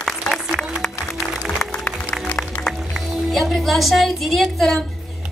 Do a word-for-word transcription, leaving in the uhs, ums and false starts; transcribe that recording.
Спасибо. Я приглашаю директора.